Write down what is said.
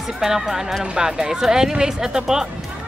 Pa ng kung ano-anong bagay. So anyways, ito po.